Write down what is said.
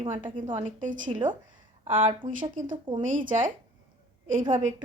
পরিমাণটা কিন্তু অনেকটাই ছিল, আর পুঁইশাক কিন্তু কমেই যায়। এইভাবে একটু।